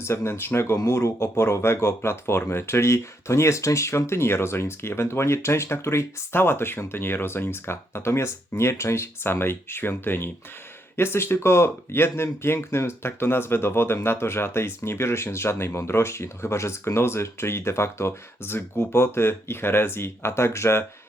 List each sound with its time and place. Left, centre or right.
0.0 s speech: left